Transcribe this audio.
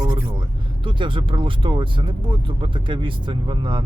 Повернули. Тут я вже прилаштовуватися не буду, бо така відстань вона.